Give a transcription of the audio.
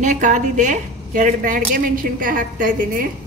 ಎಣ್ಣೆ ಕಾದಿದೆ, 2 ಬ್ಯಾಡಿಗೆ ಮೆಣಸಿನ್ಕಾಯಿ ಹಾಕ್ತಾ ಇದ್ದೀನಿ.